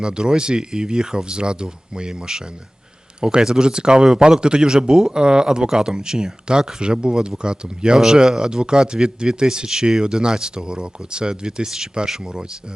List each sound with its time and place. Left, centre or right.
0.0 s a man's voice: centre
9.6 s a man's voice: centre